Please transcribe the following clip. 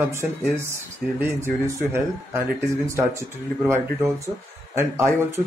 Consumption is really injurious to health, and it has been statutorily provided also. And I also